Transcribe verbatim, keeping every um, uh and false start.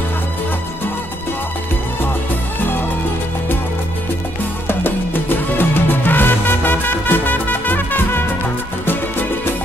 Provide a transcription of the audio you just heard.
(no speech)